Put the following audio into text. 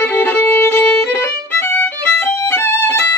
(no speech)